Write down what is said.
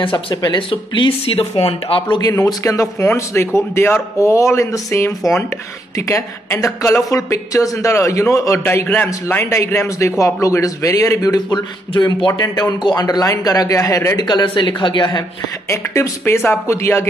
सबसे पहले। So please see the font, आप लोग ये नोट्स के अंदर फॉन्ट्स देखो, they are all in the same font, ठीक है। And the colourful pictures in the diagrams, line diagrams देखो आप लोग, it is very very beautiful. जो इंपॉर्टेंट है उनको अंडरलाइन करा गया है, रेड कलर से लिखा गया है। एक्टिव स्पेस आपको दिया गया।